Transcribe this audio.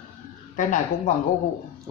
Cái này cũng bằng gỗ gụ.